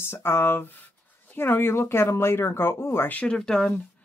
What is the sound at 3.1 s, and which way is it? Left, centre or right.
Speech, centre.